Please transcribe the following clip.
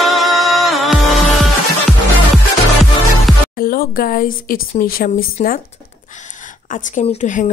Hello guys, it's me Misnat. আজকে আমি একটু হ্যাং